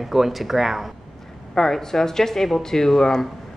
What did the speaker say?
Going to ground. Alright, so I was just able to